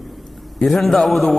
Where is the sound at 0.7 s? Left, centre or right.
Centre.